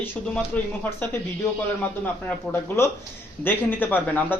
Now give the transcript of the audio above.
শুধুমাত্র ইমো হোয়াটসঅ্যাপে ভিডিও কলের মাধ্যমে আপনারা প্রোডাক্টগুলো দেখে নিতে পারবেন। আমরা।